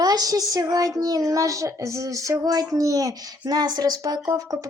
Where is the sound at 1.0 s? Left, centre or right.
Right.